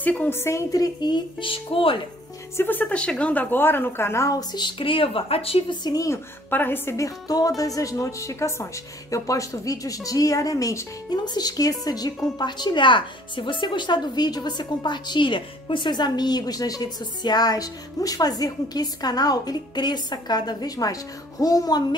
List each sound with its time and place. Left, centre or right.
0.0 s a woman's voice: centre
0.3 s speech: left
2.5 s a woman's voice: left
4.4 s speech: left
5.9 s speech: left
6.5 s a woman's voice: left
7.0 s speech: left
11.1 s speech: left
12.4 s speech: left